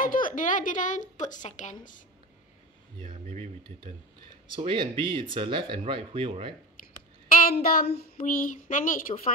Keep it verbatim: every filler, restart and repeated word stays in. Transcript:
I do, did I did I put seconds? Yeah, maybe we didn't. So A and B, it's a left and right wheel, right? And um, we managed to find.